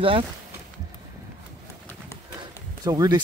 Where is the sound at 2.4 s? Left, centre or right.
Centre.